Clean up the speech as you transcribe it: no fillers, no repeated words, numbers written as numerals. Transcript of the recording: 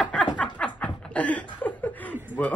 But.